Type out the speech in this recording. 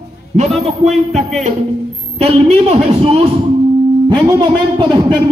Nos damos cuenta que el mismo Jesús en un momento determinado.